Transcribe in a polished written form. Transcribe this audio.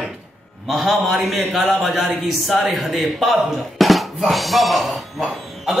महामारी में काला बाजारी की सारे हदें पार हो जाती। वाह वाह वाह वाह।